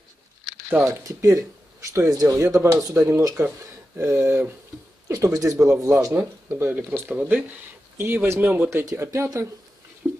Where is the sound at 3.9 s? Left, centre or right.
Right.